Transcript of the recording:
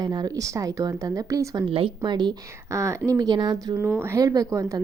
ಏನಾದ್ರು ಇಷ್ಟ ಆಯಿತು ಅಂತಂದರೆ ಪ್ಲೀಸ್ ಒಂದು ಲೈಕ್ ಮಾಡಿ. ನಿಮಗೇನಾದ್ರೂ ಹೇಳಬೇಕು ಅಂತಂದರೆ.